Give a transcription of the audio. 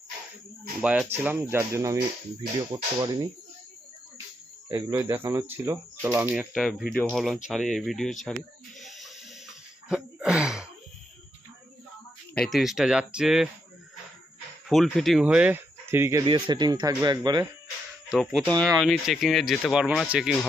বাজাচ্ছিলাম, যার জন্য আমি ভিডিও করতে পারিনি। এগুলোই দেখানোর ছিল। চলো আমি একটা ভিডিও ভাবলাম ছাড়ি, এই ভিডিও ছাড়ি। এই 30টা যাচ্ছে ফুল ফিটিং হয়ে, 3K দিয়ে সেটিং থাকবে একবারে। তো প্রথমে আমি চেকিংয়ে যেতে পারবো না, চেকিং।